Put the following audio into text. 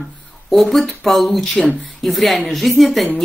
Опыт получен, и в реальной жизни это не